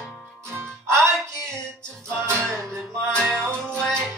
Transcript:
I get to find it my own way.